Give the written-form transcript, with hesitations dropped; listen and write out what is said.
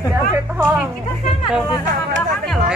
David Hong. Kita sama loh, nama belakangnya loh.